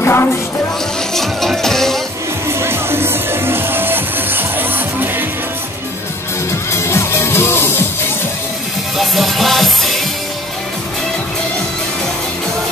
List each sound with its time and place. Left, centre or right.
0.0 s music: left
1.1 s music: centre
2.4 s music: right
6.7 s music: left
8.9 s music: centre